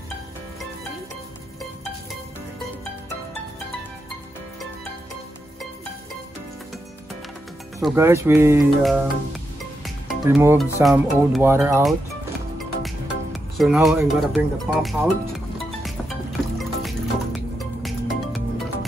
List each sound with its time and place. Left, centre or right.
7.8 s speech: centre
10.2 s speech: centre
12.5 s music: centre
16.5 s music: centre